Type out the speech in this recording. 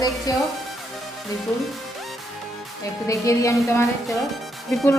দেখছো বিপুল, একটু দেখিয়ে দিই আমি তোমাদের, চলো। বিপুল।